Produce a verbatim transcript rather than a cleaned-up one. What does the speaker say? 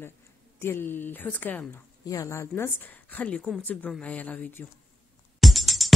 ديال الحوت كاملة. يلا البنات خليكم تتبعوا معايا la vidéo.